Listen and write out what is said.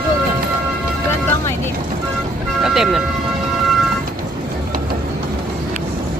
เลื่อนกล้องใหม่ดิ ก็เต็มเลย